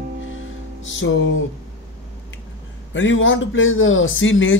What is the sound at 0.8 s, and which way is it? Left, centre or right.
Speech, left.